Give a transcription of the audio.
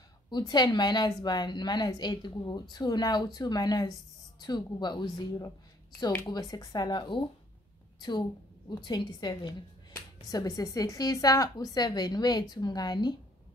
U-10 minus 1 minus 8 kuba u-2, na u-2 minus 2 kuba u-0, so kube sekusala u-2, u-27. So bese sehlisa u-7 wethu, mngani.